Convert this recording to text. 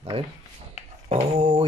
A ver. ¡Oh!